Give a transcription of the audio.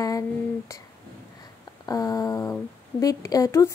And bit 2.